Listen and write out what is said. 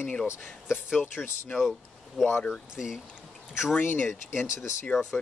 Needles, the filtered snow water, the drainage into the Sierra.